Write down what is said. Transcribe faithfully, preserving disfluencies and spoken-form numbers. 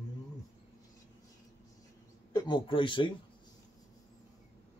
Mm. Bit more greasy.